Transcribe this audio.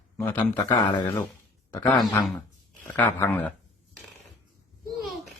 มาทำตะกร้าอะไรกันลูก ตะกร้ามันพังเหรอตะกร้าพังเหรอ นี่ไง